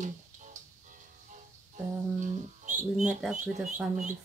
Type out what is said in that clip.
We met up with a family.